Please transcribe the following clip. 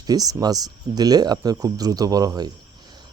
Piece মাছ দিলে আপনার খুব দ্রুত বড় হয়।